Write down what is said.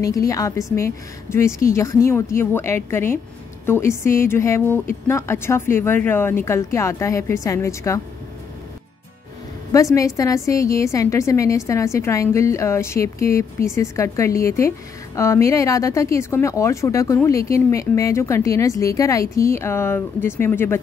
के लिए आप इसमें जो इसकी यखनी होती है वो ऐड करें, तो इससे जो है वो इतना अच्छा फ्लेवर निकल के आता है फिर सैंडविच का। बस मैं इस तरह से ये सेंटर से मैंने इस तरह से ट्रायंगल शेप के पीसेस कट कर लिए थे। मेरा इरादा था कि इसको मैं और छोटा करूं, लेकिन मैं जो कंटेनर्स लेकर आई थी जिसमें मुझे।